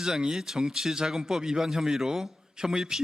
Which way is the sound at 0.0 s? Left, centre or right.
Centre.